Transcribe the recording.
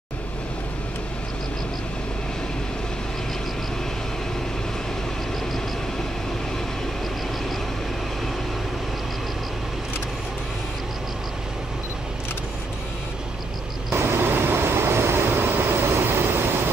(no speech)